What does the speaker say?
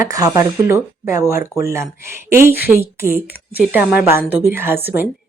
খাবারগুলো ব্যবহার করলাম। এই সেই কেক যেটা আমার বান্ধবীর হাজব্যান্ড।